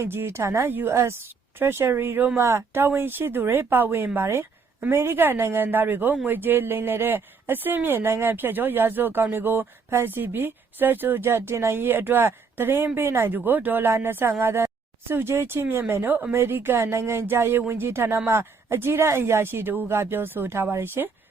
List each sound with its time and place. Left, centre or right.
0.0 s speech: right
0.7 s speech: right
2.4 s speech: right